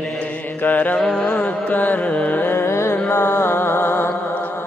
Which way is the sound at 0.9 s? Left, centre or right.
Centre.